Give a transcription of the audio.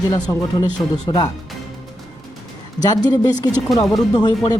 জেলা সংগঠনের সদস্যরা। যার জেরে বেশ কিছুক্ষণ অবরুদ্ধ হয়ে পড়ে।